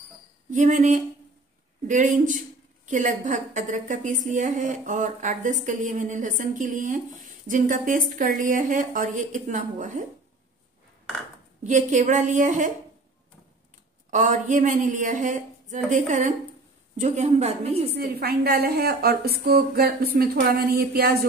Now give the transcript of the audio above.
ये मैंने 1.5 इंच के लगभग अदरक का पीस लिया है और 8-10 कलियां मैंने लहसुन की लिए हैं जिनका पेस्ट कर लिया है और ये इतना हुआ है। ये केवड़ा लिया है और ये मैंने लिया है जर्दे का रंग जो कि हम बाद में इसमें रिफाइंड डाला है और उसको उसमें थोड़ा मैंने ये प्याज जो।